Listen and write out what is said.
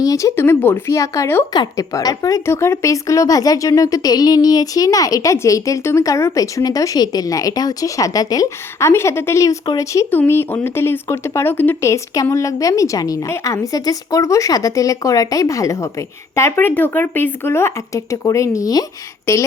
নিয়েছি, তুমি বরফি আকারেও কাটতে পারো। তারপরে ধোকার পিসগুলো ভাজার জন্য একটু তেল নিয়ে নিয়েছি। না, এটা যেই তেল তুমি কারোর পেছনে দাও সেই তেল না, এটা হচ্ছে সাদা তেল। আমি সাদা তেল ইউজ করেছি, তুমি অন্য তেল ইউজ করতে পারো, কিন্তু টেস্ট কেমন লাগবে আমি জানি না, তাই আমি সাজেস্ট করবো সাদা তেলে করাটাই ভালো হবে। তারপরে ধোকার পিসগুলো একটা একটা করে নিয়ে তেলে।